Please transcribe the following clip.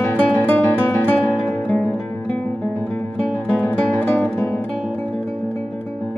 (no speech)